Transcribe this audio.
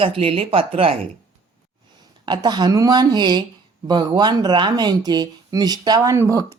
असलेले पात्र आहे. आता हनुमान हे भगवान राम यांचे निष्ठावान भक्त.